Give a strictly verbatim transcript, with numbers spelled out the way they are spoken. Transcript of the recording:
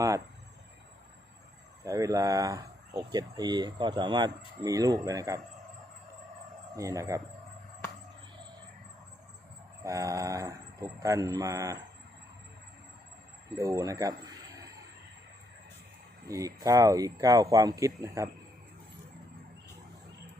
ารถ ใช้เวลาหกเจ็ดปีก็สามารถมีลูกเลยนะครับ นี่นะครับ พา ทุกท่านมา ดูนะครับ อีกเก้าอีกเก้าความคิดนะครับ